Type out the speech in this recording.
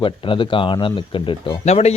വെട്ടണത് കാണാൻ നിൽക്കുന്നുണ്ട് കേട്ടോ. നമ്മുടെ.